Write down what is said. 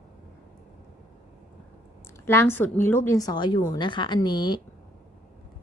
ล่างสุดมีรูปดินสออยู่นะคะ อันนี้